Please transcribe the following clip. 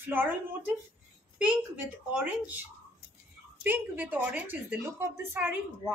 Floral motif, pink with orange. Pink with orange is the look of the saree.